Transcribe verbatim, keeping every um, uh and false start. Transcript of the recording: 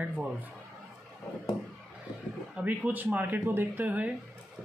Valve. अभी कुछ market को देखते हुए।